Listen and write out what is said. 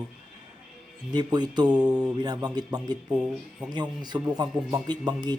Hindi po ito binabanggit-banggit po. Huwag niyong subukan pong banggit-banggit.